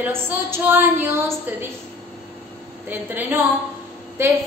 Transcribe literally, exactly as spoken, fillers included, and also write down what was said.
Los ocho años te dije, te entrenó, te